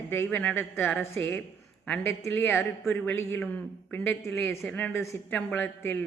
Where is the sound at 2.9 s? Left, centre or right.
Left.